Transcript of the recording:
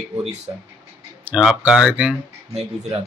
उड़ीसा। आप कहाँ रहते हैं? मैं गुजरात।